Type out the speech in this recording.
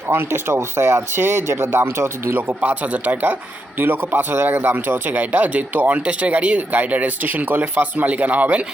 On test অবস্থায় আছে, যেটা দাম চাওয়া হচ্ছে 2,05,000 টাকা। 2,05,000 টাকা দাম চাওয়া হচ্ছে গাড়িটা। যেহেতু অন টেস্টের গাড়ি, গাড়িটা রেজিস্ট্রেশন করলে ফার্স্ট মালিকানা হবেন।